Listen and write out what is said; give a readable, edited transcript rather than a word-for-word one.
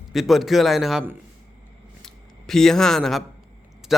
ปิดเปิดคืออะไรนะครับ P5 นะครับ จะ